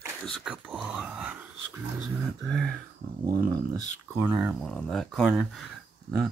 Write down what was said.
There's a couple screws in it there. One on this corner and one on that corner. Not